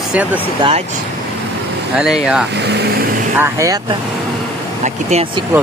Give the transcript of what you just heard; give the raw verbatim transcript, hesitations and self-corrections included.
Centro da cidade. Olha aí, ó. A reta. Aqui tem a ciclovia.